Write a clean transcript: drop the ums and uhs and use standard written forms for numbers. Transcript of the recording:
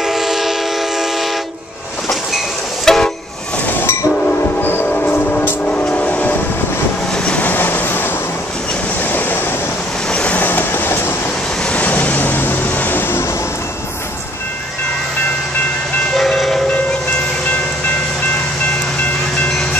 (no speech)